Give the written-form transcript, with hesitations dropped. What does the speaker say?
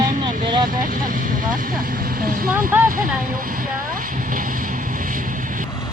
Benimle beraber çalışıyorlar da. Hiç mantar falan yok ya.